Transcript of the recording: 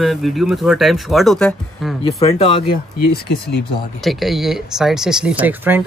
Video में थोड़ा time short होता है। ये फ्रंट आ गया, ये इसके स्लीव्स आ गए। ठीक है, ये साइड से स्लीव्स, एक फ्रंट।